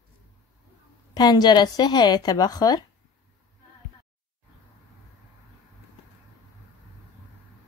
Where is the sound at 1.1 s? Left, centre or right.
Centre.